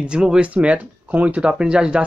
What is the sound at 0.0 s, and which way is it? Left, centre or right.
Speech, centre.